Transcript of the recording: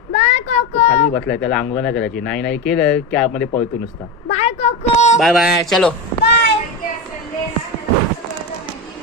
Bye Coco. खाली बसलाय, त्याला आंघोळ नाही करायची. नाही नाही केलं की आतमध्ये पळतो नुसता. Bye Coco. Bye bye, चलो. बाय.